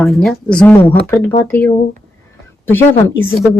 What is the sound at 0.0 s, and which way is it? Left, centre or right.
Speech, centre.